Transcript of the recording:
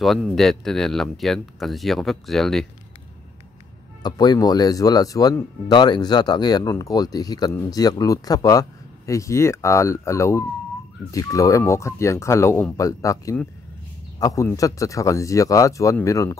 Chuan date te nen lam hian kan ziak vek zel a ni. A pawimawh leh zualah chuan dar engzatah nge an rawn call tih hi kan ziak lut thlap a, hei hi a lo dik lo emaw khatiang kha lo awm palh takin a hun chat chat kha kan ziak a, chuan min rawn.